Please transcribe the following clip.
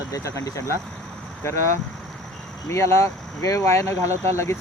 सध्याच्या कंडिशनला. तर मी याला वेळ वाया न घालवता लगेच.